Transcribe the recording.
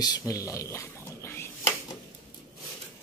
बिस्मिल्लाहिर्रहमानिर्रहीम।